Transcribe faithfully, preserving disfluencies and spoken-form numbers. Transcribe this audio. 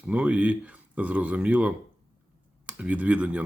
Ну і, зрозуміло, відвідання.